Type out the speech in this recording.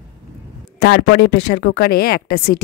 তারপরে প্রেশার কুকারে একটা সিটি।